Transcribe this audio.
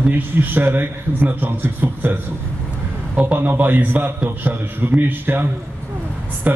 Odnieśli szereg znaczących sukcesów. Opanowali zwarte obszary Śródmieścia,